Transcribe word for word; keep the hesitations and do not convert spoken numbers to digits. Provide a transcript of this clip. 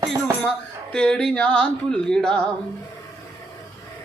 ഉമ്മ തേടി ഞാൻ പുൽകിടാം.